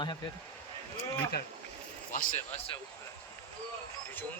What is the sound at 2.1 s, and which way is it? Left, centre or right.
Speech, left.